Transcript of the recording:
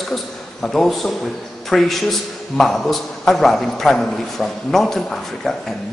But also with precious marbles arriving primarily from Northern Africa and